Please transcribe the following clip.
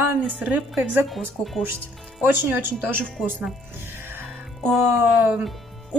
С рыбкой в закуску кушать. Очень-очень тоже вкусно.